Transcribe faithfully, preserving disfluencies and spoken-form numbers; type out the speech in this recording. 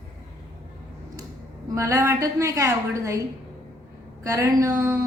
मला वाटत नाही काय अवघड जाईल, कारण.